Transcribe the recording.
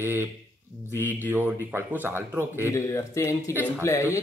video di qualcos'altro che... Video divertenti, gameplay.